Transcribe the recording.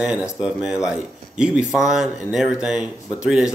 That stuff, man. Like, you can be fine and everything, but 3 days